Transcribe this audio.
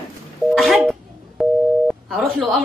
أحج هروح له.